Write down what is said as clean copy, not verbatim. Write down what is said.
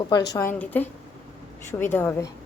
গোপাল শয়ন দিতে সুবিধা হবে।